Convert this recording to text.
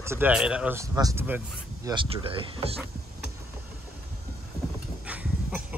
Today, that must have been yesterday.